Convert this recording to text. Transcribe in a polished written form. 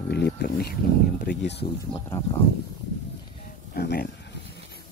វេលាព្រឹកនេះក្នុងនាមព្រះយេស៊ូវជាបុត្រាព្រះអង្គអាមែន។